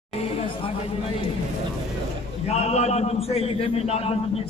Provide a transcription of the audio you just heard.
या अल्लाह जुलूस ईद मिलाद नबी।